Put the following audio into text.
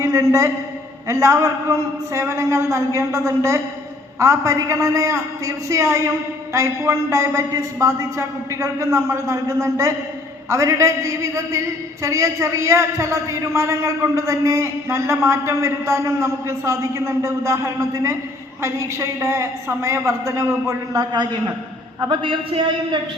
ഉണ്ട്. എല്ലാവർക്കും സേവനങ്ങൾ നൽകേണ്ടതുണ്ട്. ആ പരിഗണന തീർച്ചയായും ടൈപ്പ് 1 ഡയബറ്റിസ് ബാധിച്ച കുട്ടികൾക്ക് നമ്മൾ നൽകുന്നുണ്ട്. അവരുടെ ജീവിതത്തിൽ ചെറിയ ചെറിയ ചില തീരുമാനങ്ങൾ കൊണ്ട് തന്നെ നല്ല മാറ്റം വരുത്താനും നമുക്ക് സാധിക്കുന്നുണ്ട്. ഉദാഹരണത്തിന് പരീക്ഷയുടെ സമയവർദ്ധനവ് പോലുള്ള കാര്യങ്ങൾ. അപ്പോൾ തീർച്ചയായും.